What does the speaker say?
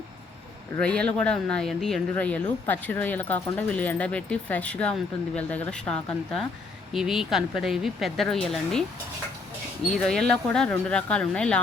రొయ్యలు కూడా ఉన్నాయండి, ఎండు రొయ్యలు. పచ్చి రొయ్యలు కాకుండా వీళ్ళు ఎండబెట్టి ఫ్రెష్గా ఉంటుంది వీళ్ళ దగ్గర స్టాక్ అంతా. ఇవి కనపడేవి పెద్ద రొయ్యలండి. ఈ రొయ్యల్లో కూడా రెండు రకాలు ఉన్నాయి.